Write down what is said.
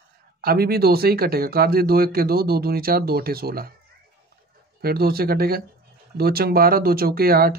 अभी भी 2 से ही कटेगा, काट दिए 2 1 के 2, 2 दूनी 4, 2 8 16, फिर 2 से कटेगा, 2 छंग 12, 2 चौके 8।